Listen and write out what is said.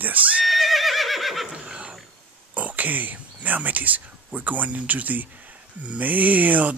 This. Okay, now mateys, we're going into the male.